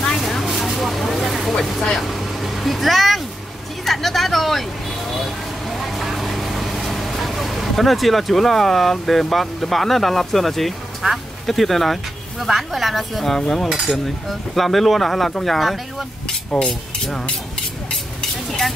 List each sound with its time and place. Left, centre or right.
0.2 s vehicle: centre
3.8 s a sound: centre
5.2 s vehicle: centre
9.0 s speech: centre
16.3 s vehicle: centre